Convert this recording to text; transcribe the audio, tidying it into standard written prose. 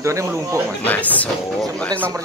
Done melumpuk, Mas. Masuk. Yang penting nomor.